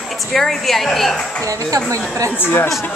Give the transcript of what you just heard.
It's very VIP. Yeah, we have many friends. Yes.